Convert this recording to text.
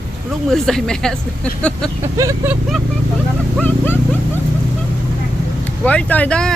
ลูกมือใส่แมส ไว้ใจได้